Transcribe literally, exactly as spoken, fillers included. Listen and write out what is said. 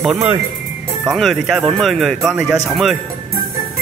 bốn mươi. Có người thì chơi bốn mươi, người con thì chơi sáu mươi.